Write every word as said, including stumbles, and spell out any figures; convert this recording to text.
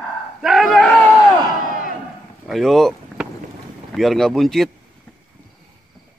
Ayo, biar nggak buncit.